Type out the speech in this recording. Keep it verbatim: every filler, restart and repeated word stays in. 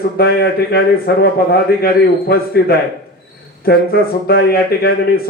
सुद्धा या ठिकाणी सर्व पदाधिकारी उपस्थित आहेत, त्यांचा सुद्धा या ठिकाणी मी.